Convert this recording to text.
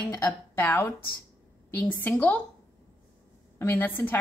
About being single. I mean, that's entirely.